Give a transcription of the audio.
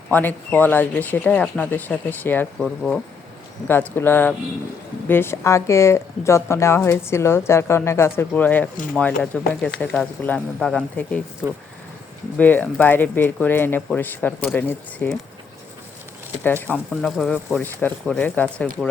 অনেক ফল আসবে, সেটাই আপনাদের সাথে শেয়ার করব। গাছগুলা বেশ আগে যত্ন নেওয়া হয়েছিল, যার কারণে গাছের গোড়ায় এখন ময়লা জমে গেছে। গাছগুলো আমি বাগান থেকে একটু বাইরে বের করে এনে পরিষ্কার করে নিচ্ছি। এটা সম্পূর্ণভাবে পরিষ্কার করে গাছের গোড়া।